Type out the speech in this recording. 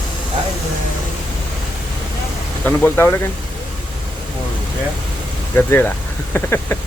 તને બોલતા આવડે કઈ? બોલવું કે? ગધેડા.